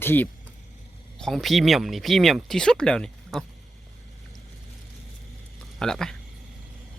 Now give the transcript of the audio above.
ทีปของพรีเมียมนี่ พรีเมียมที่สุดแล้วนี่ เอาละไป